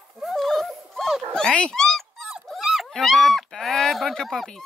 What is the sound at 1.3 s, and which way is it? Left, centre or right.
Speech, centre.